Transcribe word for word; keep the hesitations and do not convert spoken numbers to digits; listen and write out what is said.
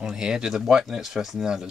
On here, do the white notes first and then others.